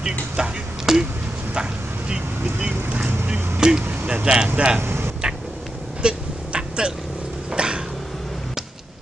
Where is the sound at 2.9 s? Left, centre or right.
Right.